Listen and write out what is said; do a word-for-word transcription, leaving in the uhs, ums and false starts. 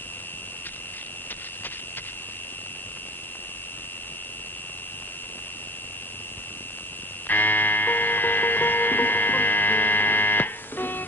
(no speech)